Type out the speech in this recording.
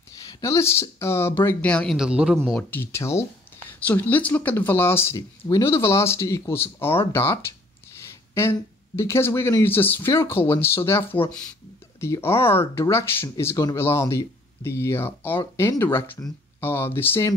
Now let's break down into a little more detail. So let's look at the velocity. We know the velocity equals r dot, and because we're going to use the spherical one, so therefore the r direction is going to be along the r n direction, the same.